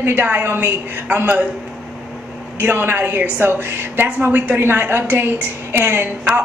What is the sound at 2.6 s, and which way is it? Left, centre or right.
A woman's voice, right.